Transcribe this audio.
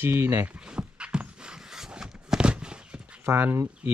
Chi này, Phan.